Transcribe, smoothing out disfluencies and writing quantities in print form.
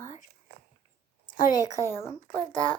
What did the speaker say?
Oraya koyalım. Burada.